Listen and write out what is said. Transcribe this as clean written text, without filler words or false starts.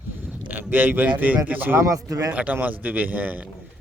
বিয়াই বাড়িতে কিছু ভাটা মাছ দেবে। ভাটা মাছ দেবে, হ্যাঁ।